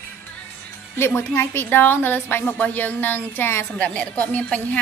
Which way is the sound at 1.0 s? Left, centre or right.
Left.